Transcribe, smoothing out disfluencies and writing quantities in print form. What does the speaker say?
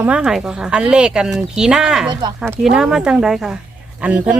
มาให้ก็ค่ะ อันเลขกันผีหน้า ค่ะผีหน้ามาจังใดค่ะ อันเพิ่น